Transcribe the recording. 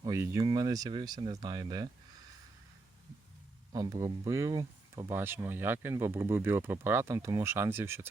Оїдіум у мене з'явився, не знаю де. Обробив, побачимо, як він, бо обробив біопрепаратом, тому шансів, що це.